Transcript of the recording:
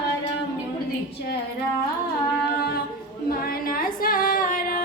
ముంచరా మనసారా.